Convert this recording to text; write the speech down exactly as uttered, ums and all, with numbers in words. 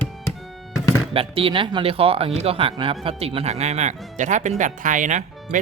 แบตจีนนะมันเลยเคาะอย่างนี้ก็หักนะครับพลาสติกมันหักง่ายมาก แต่ถ้าเป็นแบตไทยนะ